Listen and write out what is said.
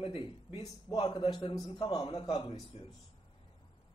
Değil. Biz bu arkadaşlarımızın tamamına kadro istiyoruz.